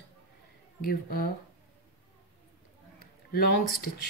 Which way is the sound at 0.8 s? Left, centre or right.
Left.